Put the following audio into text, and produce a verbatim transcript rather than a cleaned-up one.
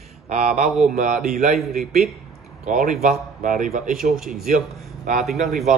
À, bao gồm uh, delay, repeat, có reverb và reverb echo chỉnh riêng và tính năng reverb.